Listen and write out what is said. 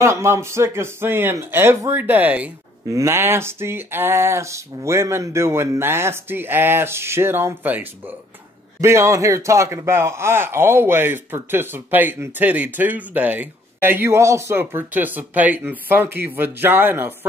Something I'm sick of seeing every day. Nasty ass women doing nasty ass shit on Facebook. Be on here talking about I always participate in Titty Tuesday. And you also participate in Funky Vagina.